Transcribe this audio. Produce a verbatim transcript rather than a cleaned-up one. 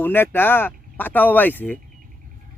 একটা পাতাও পাইছে।